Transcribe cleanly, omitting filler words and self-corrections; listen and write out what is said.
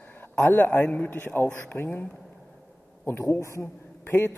Alle einmütig aufspringen und rufen: Petrus.